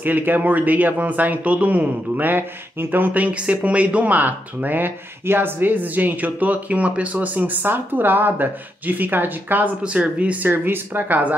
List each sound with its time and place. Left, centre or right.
0.0 s a man's voice: right
9.8 s a man's voice: right